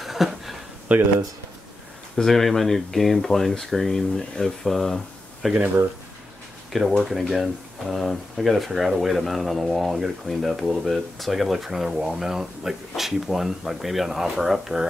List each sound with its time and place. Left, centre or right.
0.0 s a sound: centre
0.9 s speech: right
2.1 s speech: centre
6.7 s speech: centre